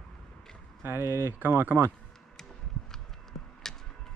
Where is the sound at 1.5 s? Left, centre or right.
Right.